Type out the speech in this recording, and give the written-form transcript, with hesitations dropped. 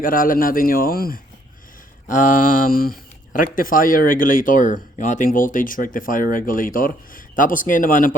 Aralan natin yung rectifier regulator, yung ating voltage rectifier regulator. Tapos ngayon naman, ang